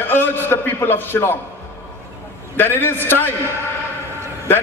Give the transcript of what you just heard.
I urge the people of Shillong that it is time that